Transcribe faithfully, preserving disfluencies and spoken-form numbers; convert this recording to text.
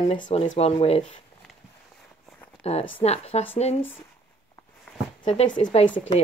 And this one is one with uh, snap fastenings. So this is basically